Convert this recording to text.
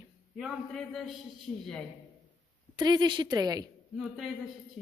Eu am 35 de ani. 33 ai. Nu, 35.